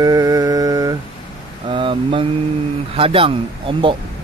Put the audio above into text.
Menghadang ombak.